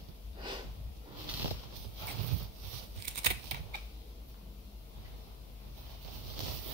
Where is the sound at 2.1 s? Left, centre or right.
Right.